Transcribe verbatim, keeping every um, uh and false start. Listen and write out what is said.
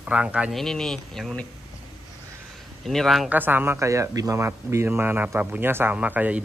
Rangkanya ini nih yang unik. Ini rangka sama kayak Bima Bimanata punya, sama kayak.